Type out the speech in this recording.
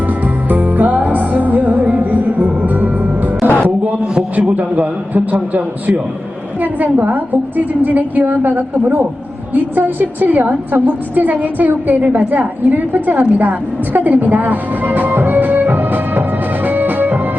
가슴 열리고 보건복지부 장관 표창장 수여. 향상과 복지 증진에 기여한 바가 크므로 2017년 전국 지체장애 체육대회를 맞아 이를 표창합니다. 축하드립니다.